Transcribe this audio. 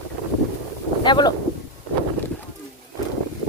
แซ่บบ่ลูก